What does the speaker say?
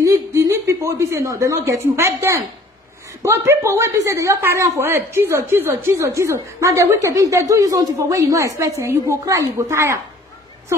Need people wey be say no, they not get you, help them. But people wey be say they just carry on for head, Jesus, Jesus, Jesus, Jesus. Now the wicked, if they do you something for where you not expect, and you go cry, you go tire. So.